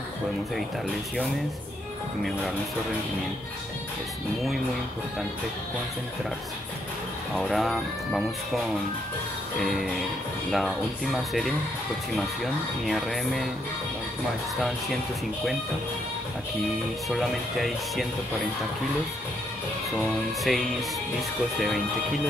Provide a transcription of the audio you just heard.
Podemos evitar lesiones y mejorar nuestro rendimiento. Es muy muy importante concentrarse. Ahora vamos con la última serie, aproximación. Mi RM la última vez estaba en 150, aquí solamente hay 140 kilos. Son 6 discos de 20 kilos.